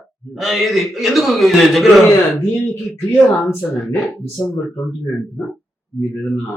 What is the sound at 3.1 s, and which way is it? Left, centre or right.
Speech, left.